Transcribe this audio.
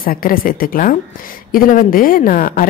சர்க்கரை சேர்த்துக்கலாம். இதில் வந்து நான் அரை